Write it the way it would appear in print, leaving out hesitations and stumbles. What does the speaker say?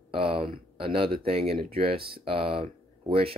Another thing in the dress, where should